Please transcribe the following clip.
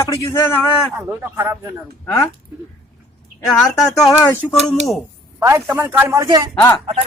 નીકળી ગયું છે ને હવે. આ લોહી તો ખરાબ છે નરું. હા, એ હારતા તો હવે શું કરું હું? બાઈક તમને કાલ મળશે. હા. અત્યારે.